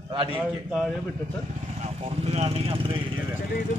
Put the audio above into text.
അടിയിലേക്ക്. താഴെ വിട്ടിട്ട്. പുറത്ത് കാണണമെങ്കിൽ അത്ര ഏരിയ വേണം. ഇത്.